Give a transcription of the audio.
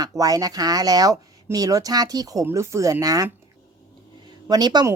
ไว้นะคะ แล้วมีรสชาติที่ขมหรือเฝื่อนนะ วันนี้ป้าหมู